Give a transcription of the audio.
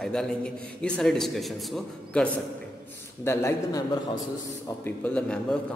फ़ायदा लेंगे, ये सारे डिस्कशंस वो कर सकते हैं। The like the member houses of people, the member of